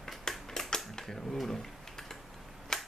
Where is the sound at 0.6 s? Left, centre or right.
Left.